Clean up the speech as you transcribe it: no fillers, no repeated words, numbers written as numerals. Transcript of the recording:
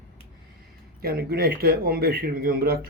Yani güneşte 15-20 gün bıraktık.